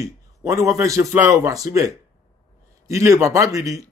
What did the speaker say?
Wọ́n ní wọ́n fẹ́ ṣe flyover síbẹ̀. Ilé bàbá mi ni.